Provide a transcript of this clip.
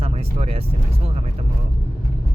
Сама історія з цими смугами, тому.